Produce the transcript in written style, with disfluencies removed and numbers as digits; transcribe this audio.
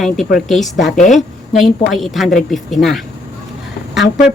per case dati, ngayon po ay 850 na. Ang per